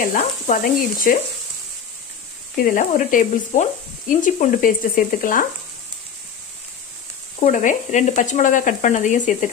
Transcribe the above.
எல்லாம் வதங்கிடுச்சு. இதில் 1 டேபிள் ஸ்பூன் இஞ்சி பூண்டு பேஸ்ட்டு சேர்த்துக்கலாம். கூடவே 2 பச்சை மிளகாய் கட் பண்ணதையும் சேர்த்துக்கலாம்.